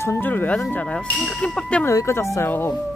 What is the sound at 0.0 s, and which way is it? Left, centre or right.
Speech, centre.